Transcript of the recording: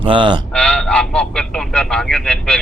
అమ్మ ఒక్కరితో ఉంటారు, నాన్నగారు చనిపోయారు.